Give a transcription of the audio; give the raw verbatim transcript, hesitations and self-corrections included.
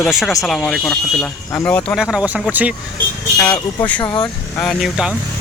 দর্শক, আসসালামু আলাইকুম রহমতুল্লাহ। আমরা বর্তমানে এখন অবস্থান করছি আহ, উপশহর আহ, নিউ টাউন।